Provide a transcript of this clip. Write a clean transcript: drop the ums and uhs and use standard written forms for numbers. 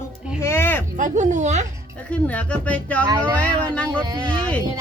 กรุงเทพ ไปขึ้นเหนือ แล้วขึ้นเหนือก็ไปจองเอาไว้ว่านั่งรถฟรี